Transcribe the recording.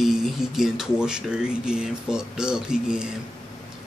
He getting tortured, he getting fucked up, he getting.